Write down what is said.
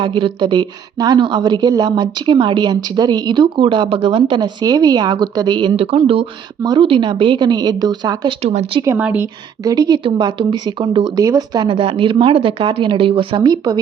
ಆಗಿರುತ್ತದೆ. ನಾನು ಅವರಿಗೆಲ್ಲ ಮಜ್ಜಿಗೆ ಮಾಡಿ ಹಂಚಿದರೆ ಇದು ಕೂಡ ಭಗವಂತನ ಸೇವೆಯೇ ಆಗುತ್ತದೆ ಎಂದುಕೊಂಡು ಮರುದಿನ ಬೇಗನೆ ಎದ್ದು ಸಾಕಷ್ಟು ಮಜ್ಜಿಗೆ ಮಾಡಿ ಗಡಿಗೆ ತುಂಬ ತುಂಬಿಸಿಕೊಂಡು ದೇವಸ್ಥಾನದ ನಿರ್ಮಾಣದ ಕಾರ್ಯ ನಡೆಯುವ ಸಮೀಪವೇ.